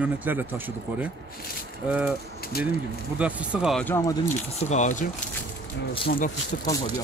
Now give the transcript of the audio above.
Kamyonetlerle taşıdık oraya. Dediğim gibi burada fıstık ağacı ama dediğim gibi fıstık ağacı sonunda fıstık kalmadı.